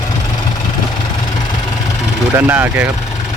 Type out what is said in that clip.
ดูด้านหน้าแกครับ